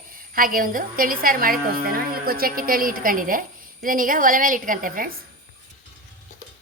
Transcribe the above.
ಹಾಗೆ ಒಂದು ತಿಳಿ ಸಾರು ಮಾಡಿ ತೋರಿಸ್ತೇನೆ. ನೋಡಿ, ಇಲ್ಲಿ ಕೊಚ್ಚಕ್ಕಿ ತೆಳಿ ಇಟ್ಕೊಂಡಿದೆ. ಇದನ್ನೀಗ ಒಲೆ ಮೇಲೆ ಇಟ್ಕೊಂತೆ ಫ್ರೆಂಡ್ಸ್.